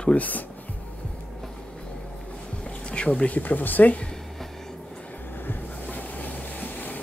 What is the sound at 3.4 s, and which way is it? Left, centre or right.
Speech, left.